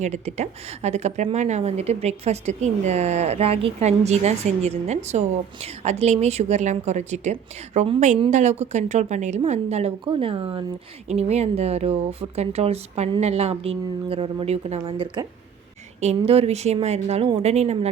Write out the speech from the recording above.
எடுத்துட்டேன். அதுக்கப்புறமா நான் வந்துட்டு பிரேக்ஃபாஸ்ட்டுக்கு இந்த ராகி கஞ்சி தான் செஞ்சுருந்தேன். ஸோ அதுலேயுமே சுகர்லாம் குறைச்சிட்டு ரொம்ப எந்த அளவுக்கு கண்ட்ரோல் பண்ணிடலுமோ அந்த அளவுக்கு நான் இனிமேல் அந்த ஒரு ஃபுட் கண்ட்ரோல்ஸ் பண்ணலாம் அப்படிங்கிற ஒரு முடிவுக்கு நான் வந்திருக்கேன். எந்த ஒரு விஷயமா இருந்தாலும் உடனே நம்மளால்.